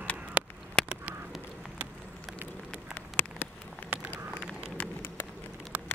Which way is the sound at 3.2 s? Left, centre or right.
Left.